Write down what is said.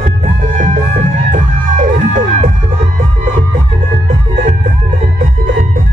(no speech)